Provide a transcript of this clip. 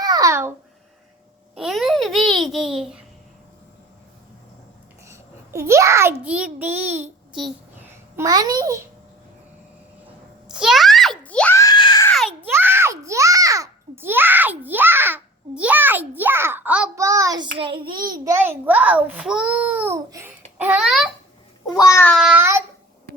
Wow. Ini. Yeah, D. Money. Yeah. Oh, Боже, go, фу. Huh? One.